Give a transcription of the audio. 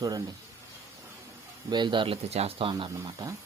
చూడండి, బేల్దారులు అయితే చేస్తూ ఉన్నారనమాట.